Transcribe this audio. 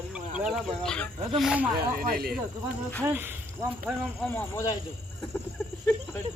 ના, ના, બરાબર. હવે તો મોં આમ ફરીને આમ આમ આમ મોજાઈ દઉં.